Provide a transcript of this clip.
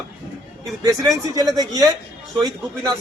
কিন্তু প্রেসিডেন্সি জেলেতে গিয়ে শহীদ গোপীনাথ।